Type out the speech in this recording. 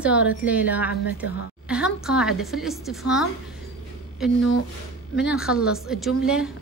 زارت ليلى عمتها؟ أهم قاعدة في الاستفهام إنه من نخلص الجملة.